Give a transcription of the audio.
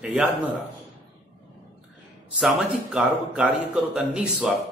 એ યાદ ન રાખો. સામાજિક કાર્ય કરો ત્યાં નિસ્વાર્થ.